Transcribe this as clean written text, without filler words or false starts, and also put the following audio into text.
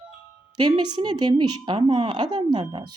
Demesine demiş ama adamlardan.